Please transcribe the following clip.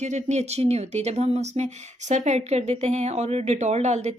है तो इतनी अच्छी नहीं होती। जब हम उसमें सर्फ ऐड कर देते हैं और डिटॉल डाल देते।